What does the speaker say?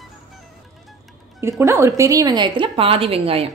இது கூட ஒரு பெரிய வெங்காயத்தில் பாதி வெங்காயம்.